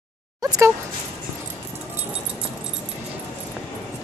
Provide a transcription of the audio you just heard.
Let's go.